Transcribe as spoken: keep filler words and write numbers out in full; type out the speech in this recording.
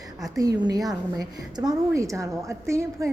အသင်ယူနေရတော့မယ်။ကျမတို့တွေကြတော့အသင်းအဖွဲ့။